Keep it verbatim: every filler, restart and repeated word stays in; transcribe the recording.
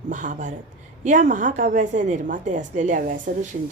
महाभारत या महाकाव्याचे निर्माते असलेल्या व्यासऋषींच्या.